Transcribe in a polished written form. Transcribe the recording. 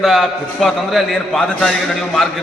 Footpath ಅಂದ್ರೆ ಅಲ್ಲಿ ಏನು ಪಾದಚಾರಿಗಳು ನಡೆಯುವ ಮಾರ್ಗ.